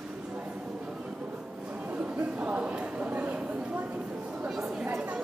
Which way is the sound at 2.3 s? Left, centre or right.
Right.